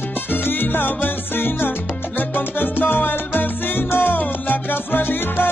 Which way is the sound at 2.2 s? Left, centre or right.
Left.